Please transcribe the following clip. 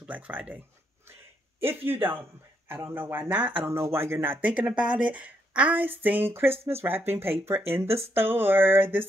Black Friday. If you don't, I don't know why not. I don't know why you're not thinking about it. I seen Christmas wrapping paper in the store this